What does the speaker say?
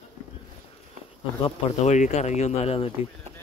നമുക്ക് അപ്പുറത്തെ വഴി കറങ്ങി വന്നാലോ എന്നിട്ട്.